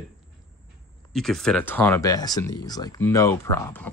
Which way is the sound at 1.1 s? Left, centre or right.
Centre.